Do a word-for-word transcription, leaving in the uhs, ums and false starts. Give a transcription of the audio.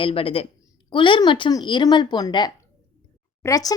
செயல்படுது. குளிர் மற்றும் இருமல் போன்ற பிரச்சனை.